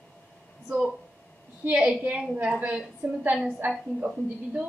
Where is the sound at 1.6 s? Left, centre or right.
Right.